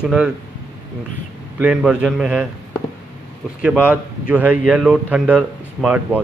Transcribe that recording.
Plane version में है। उसके बाद जो है yellow thunder smart watch.